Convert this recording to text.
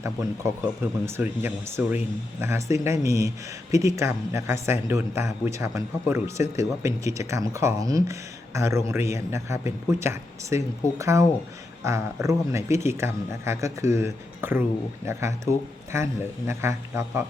ตำบลคอโคอำเภอเมืองสุรินทร์จังหวัดสุรินทร์นะคะซึ่งได้มีพิธีกรรมนะคะแสนโดนตาบูชาบรรพบุรุษ ซึ่งถือว่าเป็นกิจกรรมของ โรงเรียนนะคะเป็นผู้จัดซึ่งผู้เข้า ร่วมในพิธีกรรมนะคะก็คือครูนะคะทุกท่านเลยนะคะแล้วก็